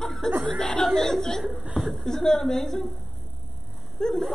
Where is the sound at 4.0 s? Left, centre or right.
Centre.